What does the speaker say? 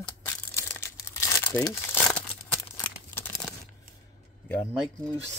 Base. We got Mike Moose.